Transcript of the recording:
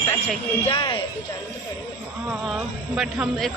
है। पूजा है तो जाना तो पड़ेगा। हाँ, बट हम एक।